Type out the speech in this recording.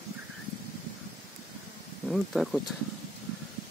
Вот так вот.